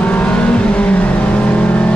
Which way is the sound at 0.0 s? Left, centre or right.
Left.